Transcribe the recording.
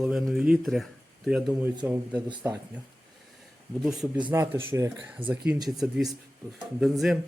Літри, то я думаю, цього буде достатньо. Буду собі знати, що як закінчиться бензин,